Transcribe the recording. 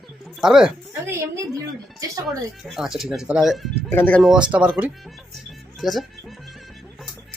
পারবে? আমি তো এমনি ধীরে চেষ্টা করে দেখছি। আচ্ছা ঠিক আছে, তাহলে এখান থেকে আমি ওয়াশটা বার করি, ঠিক আছে।